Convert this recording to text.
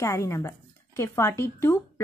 Carry number. Okay, 42.